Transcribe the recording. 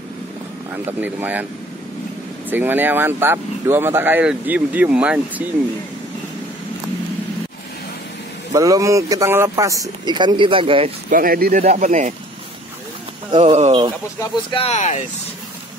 Mantap nih, lumayan. Sing mania mantap, dua mata kail diem-diem mancing. Belum kita ngelepas ikan kita guys. Bang Edi udah dapat nih. Oh. Gabus-gabus guys.